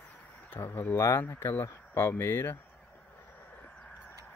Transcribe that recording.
Tava lá naquela palmeira.